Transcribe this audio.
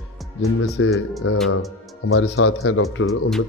जिनमें से हमारे साथ हैं डॉक्टर उन्नत।